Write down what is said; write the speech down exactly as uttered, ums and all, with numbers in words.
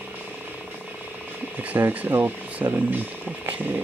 X X L seven four K.